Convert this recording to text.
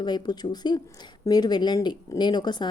వైపు చూసి, మీరు వెళ్ళండి. నేనొకసారి.